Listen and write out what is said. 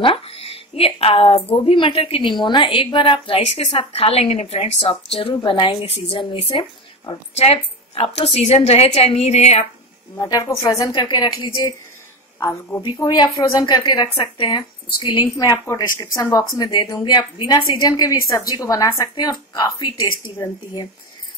ये गोभी मटर की निमोना एक बार आप राइस के साथ खा लेंगे ना फ्रेंड्स, तो आप जरूर बनाएंगे सीजन में इसे। और चाहे आप तो सीजन रहे चाहे नहीं रहे, आप मटर को फ्रोजन करके रख लीजिए और गोभी को भी आप फ्रोजन करके रख सकते हैं। उसकी लिंक मैं आपको डिस्क्रिप्शन बॉक्स में दे दूंगी। आप बिना सीजन के भी इस सब्जी को बना सकते हैं और काफी टेस्टी बनती है।